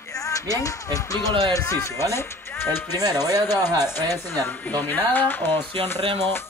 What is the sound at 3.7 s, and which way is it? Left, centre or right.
Speech, right.